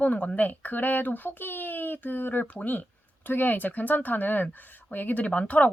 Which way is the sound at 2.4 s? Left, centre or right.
Left.